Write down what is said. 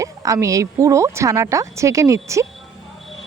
আমি এই পুরো ছানাটা ছেঁকে নিচ্ছি।